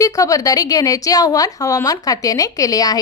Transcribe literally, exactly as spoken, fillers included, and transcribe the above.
खबरदारी घेण्याचे आवाहन हवामान खात्याने केले आहे.